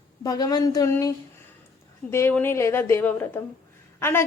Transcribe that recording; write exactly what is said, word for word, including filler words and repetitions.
భగవంతుణ్ణి, దేవుని లేదా దేవవ్రతము. అనగా.